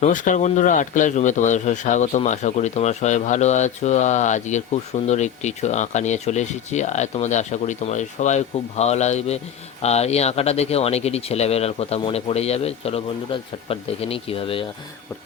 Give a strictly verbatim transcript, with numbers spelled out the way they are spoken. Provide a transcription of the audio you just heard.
নমস্কার বন্ধুরা, art class রুমে তোমাদের সবাই স্বাগতম। আশা করি তোমরা সবাই ভালো আছো। আজকে খুব সুন্দর একটি আঁকা নিয়ে চলে এসেছি, আর তোমাদের আশা করি তোমাদের সবাই খুব ভালো লাগবে। আর এই আঁকাটা দেখে অনেকেরই ছেলেবেলার কথা মনে পড়ে যাবে। চলো বন্ধুরা, ঝটপট দেখে নিই কীভাবে করতে।